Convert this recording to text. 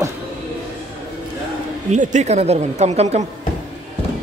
Take another one. Come, come, come.